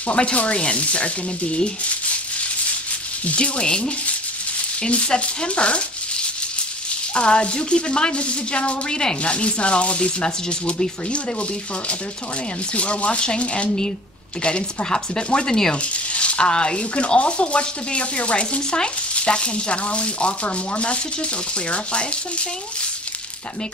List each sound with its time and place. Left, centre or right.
0.1 s speech: left
3.3 s speech: left
12.7 s speech: left; by 15.7 s centre
15.7 s speech: left